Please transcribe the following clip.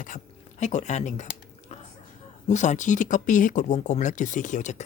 นะครับ ให้กด R1 ครับ ลูกศรชี้ที่ Copy ให้กดวงกลมแล้วจุดสีเขียวจะขึ้น